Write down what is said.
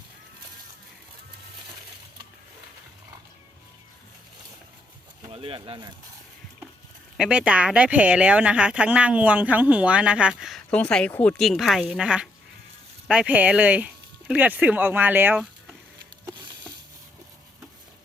หัวเลือดแล้วนะ แม่แม่จ๋าได้แผลแล้วนะคะ ทั้งหน้างวงทั้งหัวนะคะ สงสัยขูดกิ่งไผ่นะคะ ได้แผลเลย เลือดซึมออกมาแล้ว